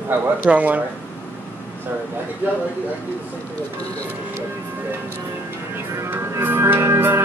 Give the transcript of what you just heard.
Oh, what? Wrong one. Sorry. Sorry about that. I can do the same thing.